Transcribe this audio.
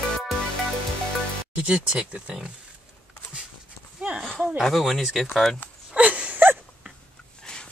He did take the thing. Yeah, I told you. I have a Wendy's gift card.